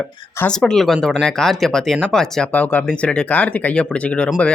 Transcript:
ஹாஸ்பிட்டலுக்கு வந்த உடனே கார்த்தியை பார்த்து என்னப்பா ஆச்சு அப்பாவுக்கு அப்படின்னு சொல்லிட்டு கார்த்தி கையை பிடிச்சிக்கிட்டு ரொம்பவே